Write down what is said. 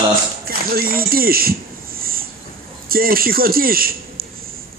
Καθοδηγητής και εμψυχωτής.